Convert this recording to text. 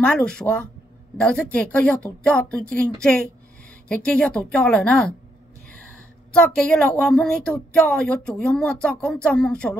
Má lù xóa đỡ thức chế có do tụ cho tụ chỉ linh chế chế do tụ cho rồi nè cho cái là ông không ấy tụ cho có chủ yếu mua cho công cho mong sổ.